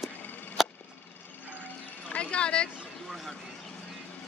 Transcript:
I got it. You don't have to.